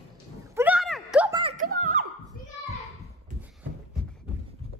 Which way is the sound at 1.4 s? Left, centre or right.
Right.